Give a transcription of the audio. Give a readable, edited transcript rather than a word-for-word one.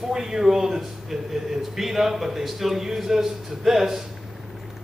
40-year-old, it's beat up, but they still use this, to this.